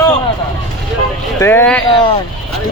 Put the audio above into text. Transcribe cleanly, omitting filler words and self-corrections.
তে।